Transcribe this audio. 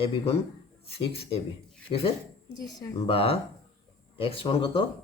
AB গুণ 6 AB, ঠিক আছে? জি স্যার। বা এক্স সমান কত?